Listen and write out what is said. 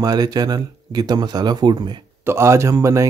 हमारे चैनल गीता मसाला फूड में। तो आज हम बनाएंगे।